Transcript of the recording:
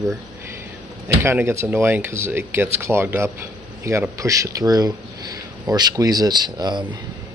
It kind of gets annoying because it gets clogged up. You got to push it through or squeeze it.